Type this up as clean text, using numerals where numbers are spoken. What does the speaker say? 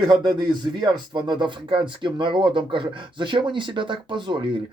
Вигадані зверства над африканським народом. Каже, зачем они себя так позорили?